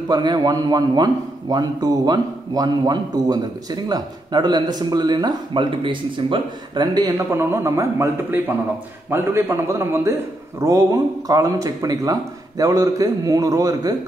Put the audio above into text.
பாருங்க, 1 1 1 1 2 1 1 1 2 வந்திருக்கு. சரிங்களா? நடுவில் எந்த சிம்பிள் இல்லைன்னா மல்டிப்ளிகேஷன் சிம்பிள். ரெண்டையும் என்ன பண்ணணும், நம்ம மல்டிப்ளை பண்ணணும். மல்டிப்ளை பண்ணும்போது நம்ம வந்து ரோவும் காலமும் செக் பண்ணிக்கலாம். இது எவ்வளோ இருக்குது? 3 ரோ இருக்குது.